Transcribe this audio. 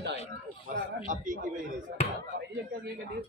Mas apiki ba ini?